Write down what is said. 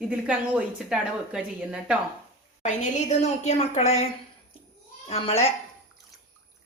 ഇതിലേക്ക് അങ്ങ് ഒഴിച്ചിട്ട് അവിടെ വെക്കുക ചെയ്യുന്ന കേട്ടോ. ഫൈനലി ഇത് നോക്കിയ മക്കളെ, നമ്മളെ.